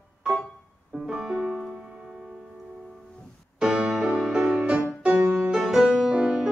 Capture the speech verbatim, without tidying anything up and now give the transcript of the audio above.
(no speech)